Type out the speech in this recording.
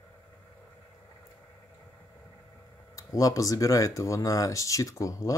Лапа забирает его на считку.